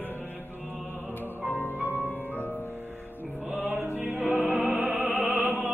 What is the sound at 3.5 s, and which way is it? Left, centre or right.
Music, right.